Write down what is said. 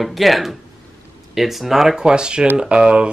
Again, it's not a question of